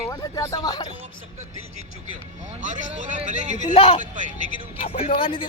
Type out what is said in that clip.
आता मार. नितीनला, आपण दोघांनी.